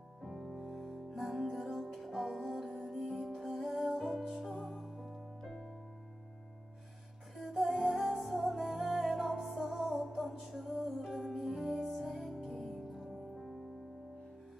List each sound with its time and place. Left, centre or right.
0.2 s music: centre
7.3 s music: centre